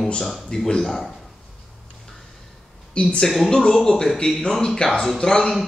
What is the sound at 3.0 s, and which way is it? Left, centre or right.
Speech, left.